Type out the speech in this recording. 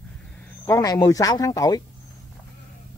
Con này 16 tháng tuổi.